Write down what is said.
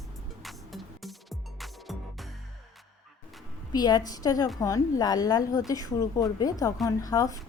পেঁয়াজটা যখন লাল লাল হতে শুরু করবে তখন হাফ